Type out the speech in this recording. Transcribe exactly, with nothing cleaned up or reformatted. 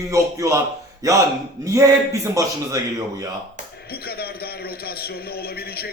Yok diyorlar. Ya niye hep bizim başımıza geliyor bu ya? Bu kadar dar rotasyonda olabilecek.